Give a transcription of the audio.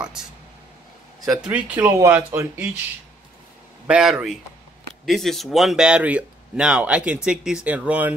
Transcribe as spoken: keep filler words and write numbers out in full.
So three kilowatts on each battery. This is one battery. Now I can take this and run.